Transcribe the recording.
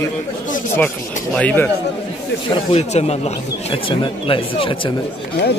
تبارك الله، الله يبارك. شحال أخويا الثمن؟ الله يحفظك، شحال الثمن؟ الله يعزك، شحال الثمن؟